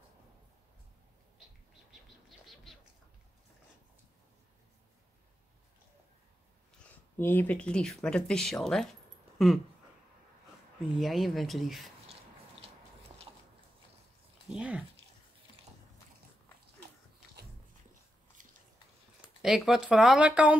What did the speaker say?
Ja, je bent lief, maar dat wist je al, hè? Hm. Ja, je bent lief. Ja. Ik word van alle kanten.